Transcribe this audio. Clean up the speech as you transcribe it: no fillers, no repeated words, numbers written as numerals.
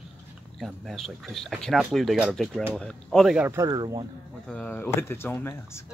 Got a mask like crazy. I cannot believe they got a Vic Rattlehead. Oh, they got a Predator one. With its own mask.